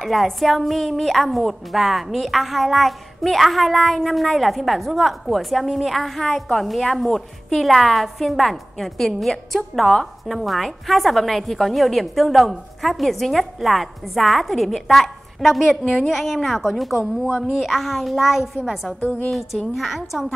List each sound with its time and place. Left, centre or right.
0.0 s a woman's voice: centre
18.9 s a woman's voice: left
19.7 s a woman's voice: centre